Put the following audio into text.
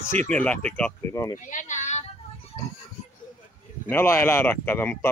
Sinne lähti katti, no niin. Me ollaan eläinrakkaita, mutta.